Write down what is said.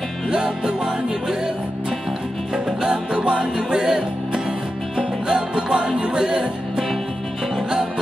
Love the one you're with. Love the one you're with. Love the one you're with. Love.